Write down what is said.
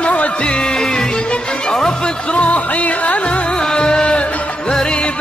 دمعتي عرفت روحي أنا غريب.